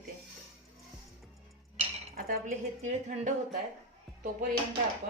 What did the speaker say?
आता आपले हे तीळ थंड होत आहेत तोपर्यंत आपण.